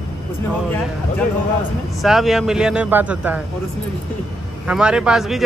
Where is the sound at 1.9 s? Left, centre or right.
Centre.